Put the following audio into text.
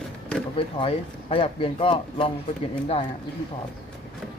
เอาไปถอยใครอยากเปลี่ยนก็ลองไปเปลี่ยนเองได้ฮะวิธีถอด